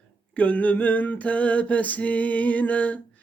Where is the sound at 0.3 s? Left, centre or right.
Left.